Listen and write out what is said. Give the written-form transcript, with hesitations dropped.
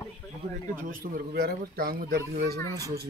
उनको देख के जोश तो मेरे को भी आ रहा है, पर टांग में दर्द की वजह से ना मैं सोच।